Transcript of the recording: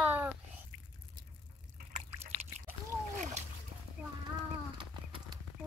Wow.